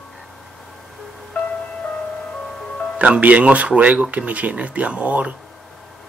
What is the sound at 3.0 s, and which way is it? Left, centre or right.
Speech, right.